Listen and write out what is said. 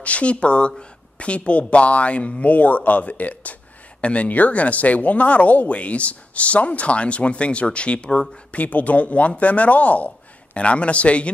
Cheaper, people buy more of it. And then you're going to say, well, not always. Sometimes when things are cheaper, people don't want them at all. And I'm going to say, you